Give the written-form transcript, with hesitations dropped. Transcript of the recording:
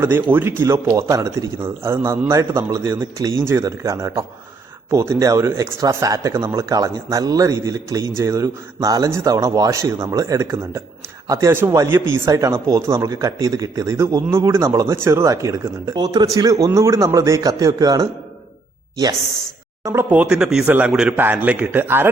ഇത് 1 കിലോ പോത്താണ് എടുത്തിരിക്കുന്നത്. അത് നന്നായിട്ട് നമ്മളിത് ഒന്ന് ക്ലീൻ ചെയ്തെടുക്കുകയാണ് കേട്ടോ. പോത്തിന്റെ ആ ഒരു എക്സ്ട്രാ ഫാറ്റൊക്കെ നമ്മൾ കളഞ്ഞ് നല്ല രീതിയിൽ ക്ലീൻ ചെയ്തൊരു 4-5 തവണ വാഷ് ചെയ്ത് നമ്മൾ എടുക്കുന്നുണ്ട്. അത്യാവശ്യം വലിയ പീസായിട്ടാണ് പോത്ത് നമുക്ക് കട്ട് ചെയ്ത് കിട്ടിയത്. ഇത് ഒന്നുകൂടി നമ്മളൊന്ന് ചെറുതാക്കി എടുക്കുന്നുണ്ട്. പോത്തിറച്ചിയിൽ ഒന്നുകൂടി നമ്മൾ ഇതേ കത്തി വെക്കുകയാണ്. യെസ്, നമ്മുടെ പോത്തിന്റെ പീസെല്ലാം കൂടി ഒരു പാനിലേക്ക് ഇട്ട് അര